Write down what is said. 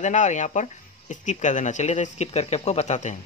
देना और यहाँ पर स्किप कर देना। चलिए तो स्किप करके आपको बताते हैं।